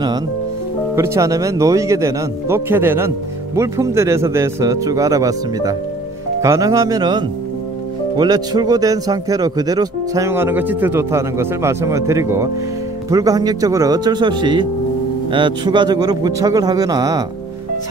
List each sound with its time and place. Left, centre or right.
0.9 s speech: centre